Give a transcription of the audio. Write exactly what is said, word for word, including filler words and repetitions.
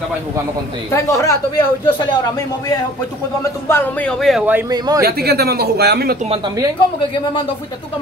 Estaba ahí jugando contigo. Tengo rato, viejo. Yo salí ahora mismo, viejo. Pues tú puedes me tumbar lo mío, viejo, ahí mismo. ¿Y a ti quién te mandó a jugar? A mí me tumban también. ¿Cómo que quién me mandó? Fuiste tú que